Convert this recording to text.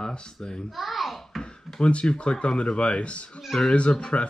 Last thing, once you've clicked on the device, there is a